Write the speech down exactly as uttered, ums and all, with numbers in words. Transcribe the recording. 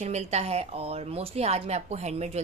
मिलता है। और मोस्टली आज मैं आपको हैंडमेड ज्वेलरी।